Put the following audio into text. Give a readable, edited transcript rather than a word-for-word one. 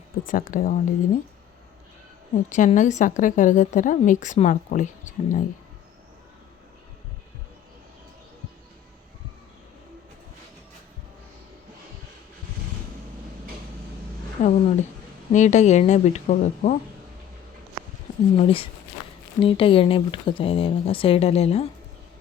ಸಕ್ಕರೆ ತೊಗೊಂಡಿದ್ದೀನಿ. ಚೆನ್ನಾಗಿ ಸಕ್ಕರೆ ಕರಗೋ ಥರ ಮಿಕ್ಸ್ ಮಾಡ್ಕೊಳ್ಳಿ ಚೆನ್ನಾಗಿ. ಇವಾಗ ನೋಡಿ, ನೀಟಾಗಿ ಎಣ್ಣೆ ಬಿಟ್ಕೋಬೇಕು. ನೋಡಿ, ನೀಟಾಗಿ ಎಣ್ಣೆ ಬಿಟ್ಕೋತಾ ಇದೆ ಇವಾಗ ಸೈಡಲ್ಲೆಲ್ಲ.